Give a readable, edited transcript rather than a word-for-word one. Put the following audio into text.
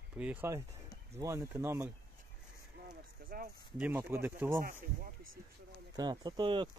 Приїхайте, дзвоните, номер. Номер сказав. Діма Ще можна продиктував. написати в описі, якщо номер. Та то як.